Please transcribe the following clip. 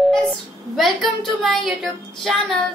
Welcome to my YouTube channel.